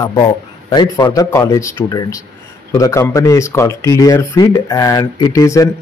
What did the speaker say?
Above, right, for the college students. So the company is called Clearfeed and it is an